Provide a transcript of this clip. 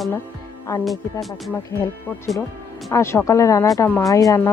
না। আর নিকিতা কাকিমাকে হেল্প করছিল। আর সকালে রান্নাটা মাই রান্না।